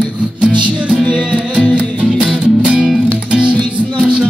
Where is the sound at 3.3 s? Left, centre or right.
Right.